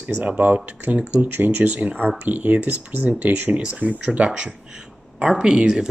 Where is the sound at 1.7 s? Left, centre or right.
Right.